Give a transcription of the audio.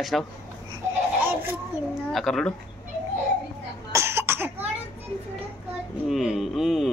రాసినావు? అక్కడ చూడు.